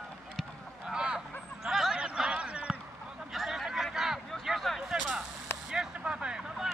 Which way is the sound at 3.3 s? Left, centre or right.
Centre.